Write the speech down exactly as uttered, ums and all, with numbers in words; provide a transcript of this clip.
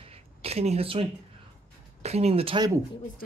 Cleaning her swing. Cleaning the table. It was